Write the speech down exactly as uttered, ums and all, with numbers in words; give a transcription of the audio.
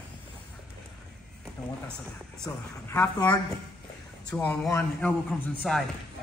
Don't want that stuff. So half guard, two on one, elbow comes inside.